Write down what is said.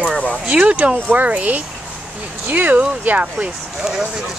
You don't worry. You, yeah, please.